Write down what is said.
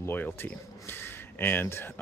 Loyalty. And